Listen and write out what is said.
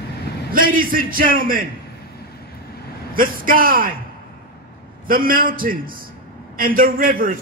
Ladies and gentlemen, the sky, the mountains, and the rivers.